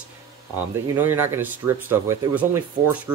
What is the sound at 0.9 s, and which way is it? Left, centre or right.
Speech, centre.